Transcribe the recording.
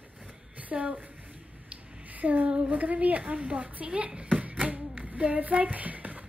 So we're gonna be unboxing it, and there's like